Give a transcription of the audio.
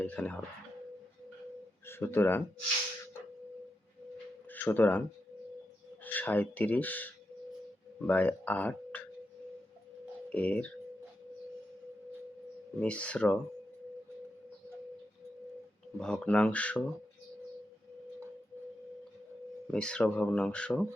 এখানে হবে। সুতরাং 37/8 এর মিশ্র ভগ্নাংশ।